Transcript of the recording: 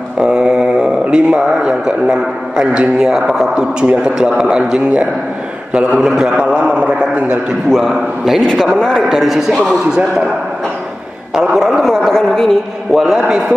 5, yang keenam anjingnya, apakah 7, yang kedelapan anjingnya. Lalu kemudian berapa lama mereka tinggal di gua. Nah, ini juga menarik dari sisi kemujizatan. Al-Quran itu mengatakan begini, walabithu.